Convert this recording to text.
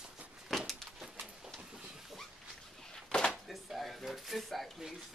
This side. This side, please.